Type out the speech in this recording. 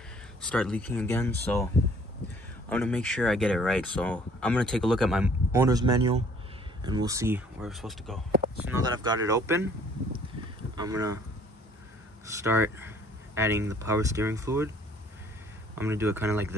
Start leaking again, so I'm gonna make sure I get it right. So I'm gonna take a look at my owner's manual and we'll see where we're supposed to go. So now that I've got it open, I'm gonna start adding the power steering fluid. I'm gonna do it kind of like this.